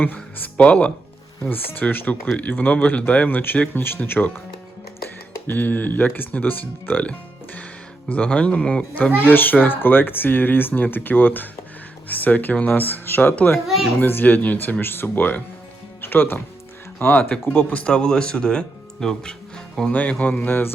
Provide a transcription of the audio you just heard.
Спала з цією штукою, і воно виглядає вночі як нічничок. І якісні досить деталі. В загальному там є ще в колекції різні такі от всякі у нас шатли, і вони з'єднуються між собою. Що там? А, ти куба поставила сюди? Добре. Головне його не